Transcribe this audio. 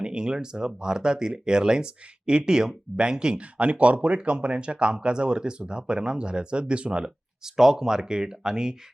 आणि इंग्लंडसह भारतातील airlines, ATM, banking आणि कॉर्पोरेट कंपन्यांच्या कामकाजावरती सुद्धा परिणाम झाल्याचं दिसून आलं. स्टॉक मार्केट आणि